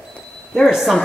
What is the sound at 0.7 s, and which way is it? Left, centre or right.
Speech, centre.